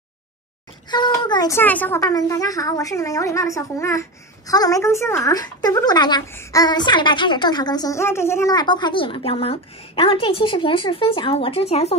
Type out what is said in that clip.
Hello，各位亲爱的小伙伴们，大家好，我是你们有礼貌的小红啊，好久没更新了啊，对不住大家。下礼拜开始正常更新，因为这些天都在包快递嘛，比较忙。然后这期视频是分享我之前送。